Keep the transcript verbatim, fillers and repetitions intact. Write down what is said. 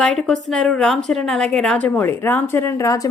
బయటకు వస్తున్నారు రామ్ చరణ్ అలాగే రాజమౌళి. రామ్ చరణ్ రాజ.